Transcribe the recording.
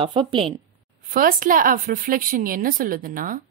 Of a plane. First law of reflection என்ன சொல்லுதுன்னா,